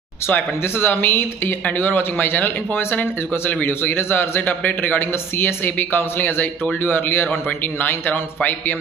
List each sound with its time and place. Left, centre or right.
0.3 s speech: left
8.1 s speech: left